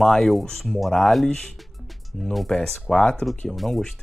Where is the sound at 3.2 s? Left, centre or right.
Centre.